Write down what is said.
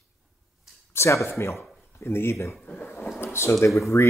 Sabbath meal in the evening. So they would read.